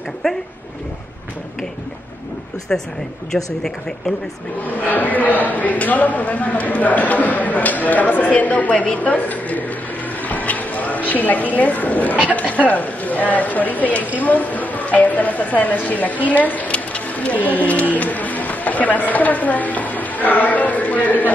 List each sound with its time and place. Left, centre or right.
0.2 s speech: centre
2.7 s speech: left
3.3 s speech: centre
4.6 s a man's voice: left
10.2 s a sound: left
12.3 s a man's voice: left
16.7 s a sound: left